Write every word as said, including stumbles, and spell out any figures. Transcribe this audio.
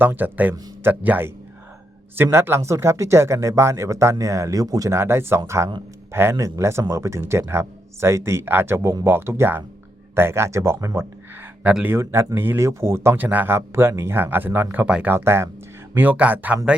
ต้องจัดเต็มจัดใหญ่ สิบนัดหลังสุดครับที่เจอกันในบ้านเอเวอร์ตันเนี่ยลิเวอร์พูลชนะได้ สอง ครั้ง แพ้ หนึ่ง และเสมอไปถึง เจ็ด ครับสถิติอาจจะบ่งบอกทุกอย่าง แต่ก็อาจจะบอกไม่หมด นัดลิวนัดนี้ลิเวอร์พูลต้องชนะครับ เพื่อหนีห่างอาร์เซนอลเข้าไป เก้า แต้ม มีโอกาสทำได้